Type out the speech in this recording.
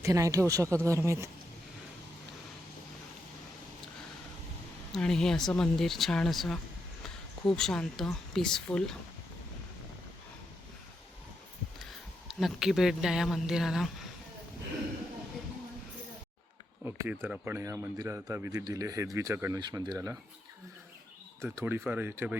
इथे नाही ठेवू शकत गरमीत. आणि हे असं मंदिर छान असं खूप शांत, पीसफुल. नक्की भेट द्या या मंदिराला. ओके, तर आपण या मंदिरात आता विजिट दिली हेदवीच्या गणेश मंदिराला. तर थोडीफार याच्यापैकी.